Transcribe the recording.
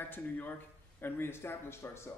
To New York and reestablished ourselves.